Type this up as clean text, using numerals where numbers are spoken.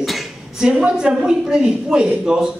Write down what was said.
Se muestran muy predispuestos.